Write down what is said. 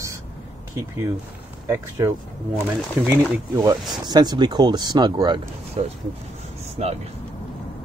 Keep you extra warm, and it's conveniently, well, it's sensibly called a snug rug, so it's snug.